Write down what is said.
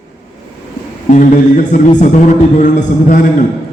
നിങ്ങളുടെ legal service authority പോലുള്ള സംവിധാനങ്ങൾ.